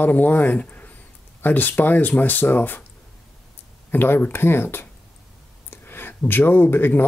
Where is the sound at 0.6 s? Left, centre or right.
Left.